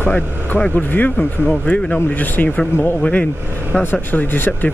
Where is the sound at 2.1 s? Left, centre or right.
Left.